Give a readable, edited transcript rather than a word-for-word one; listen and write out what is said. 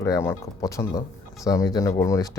আমার খুব পছন্দ। সো আমি এই জন্য গোলমরিচটা।